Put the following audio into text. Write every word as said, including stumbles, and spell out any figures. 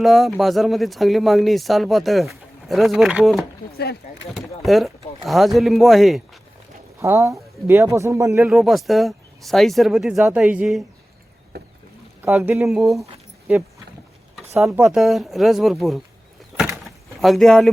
ला बाजारमध्ये चांगली मागणी, साल पातळ, रस भरपूर. तर हा जो लिंबू आहे हा बियापासून बनलेलं रोप असतं. साई सरबती जात आहे जी. कागदी लिंबू हे साल पातळ, रस भरपूर. अगदी हा लिंबू.